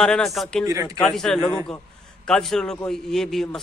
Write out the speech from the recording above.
ना काफ़ी सारे लोगों को ये भी।